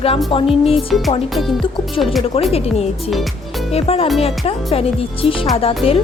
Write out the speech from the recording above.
গ্রাম পনির নিয়েছি। পনিরটা কিন্তু খুব ছোটো ছোটো করে কেটে নিয়েছি। এবার আমি একটা প্যানে দিচ্ছি সাদা তেল।